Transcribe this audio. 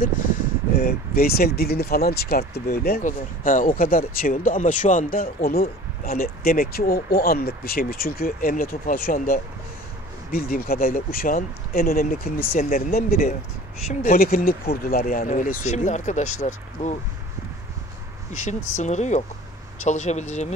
Veysel dilini falan çıkarttı böyle. O kadar. Ha, o kadar şey oldu ama şu anda onu hani demek ki o anlık bir şeymiş. Çünkü Emre Topal şu anda bildiğim kadarıyla Uşak'ın en önemli klinisyenlerinden biri. Evet. Şimdi poliklinik kurdular yani, evet. öyle söyleyeyim. Şimdi arkadaşlar bu işin sınırı yok. Çalışabileceğimiz